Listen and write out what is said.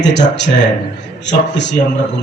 চাচ্ছেন, সবকিছুই আমরা।